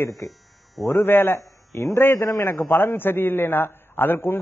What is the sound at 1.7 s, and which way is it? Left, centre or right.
Speech, left.